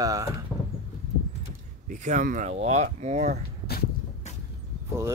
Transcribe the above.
Becoming a lot more polluted.